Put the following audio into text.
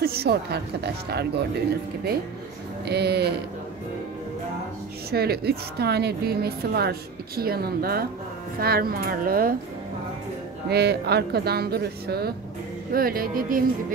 Şort arkadaşlar, gördüğünüz gibi. Şöyle 3 tane düğmesi var iki yanında. Fermuarlı ve arkadan duruşu. Böyle dediğim gibi.